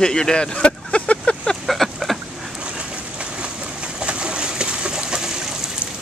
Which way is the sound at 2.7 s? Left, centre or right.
Centre.